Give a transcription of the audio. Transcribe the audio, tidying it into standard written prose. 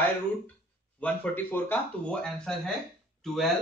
Root 144 का, तो वो आंसर है 12।